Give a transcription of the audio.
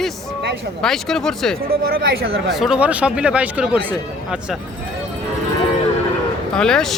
22 করে পড়ছে। ছোট বড় 22,000 ভাই। ছোট বড় সব মিলে 22 করে পড়ছে। আচ্ছা, তাহলে।